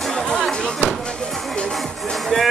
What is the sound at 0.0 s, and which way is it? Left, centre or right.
Music, centre.